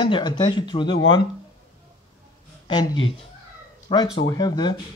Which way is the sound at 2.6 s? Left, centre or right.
Centre.